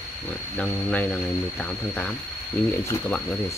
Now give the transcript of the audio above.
Đăng hôm nay là ngày 18 tháng 8. Quý vị anh chị các bạn có thể.